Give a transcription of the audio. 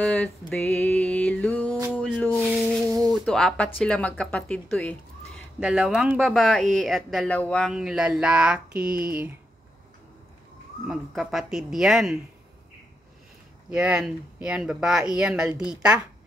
Birthday, Lulu. To, apat sila magkapatid to eh. Dalawang babae at dalawang lalaki. Magkapatid yan. Yan, yan, babae yan, maldita.